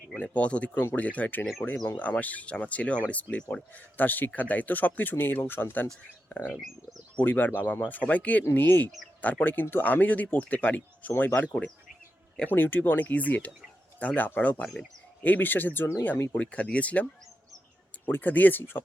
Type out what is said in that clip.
মানে পথ অতিক্রম করে যেতে হয় ট্রেনে করে, এবং আমার আমার ছেলেও আমার স্কুলেই পড়ে। তার শিক্ষার দায়িত্ব সব কিছু নিয়ে এবং সন্তান, পরিবার, বাবা মা সবাইকে নিয়েই তারপরে কিন্তু আমি যদি পড়তে পারি সময় বার করে, এখন ইউটিউবে অনেক ইজি এটা, তাহলে আপনারাও পারবেন। এই বিশ্বাসের জন্যই আমি পরীক্ষা দিয়েছিলাম, পরীক্ষা দিয়েছি সব।